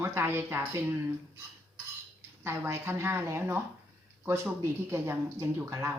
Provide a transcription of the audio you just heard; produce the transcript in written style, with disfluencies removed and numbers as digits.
ตายายจ๋าเป็น ไตวายขั้น5แล้วเนาะ ก็โชคดีที่แกยังอยู่กับเรา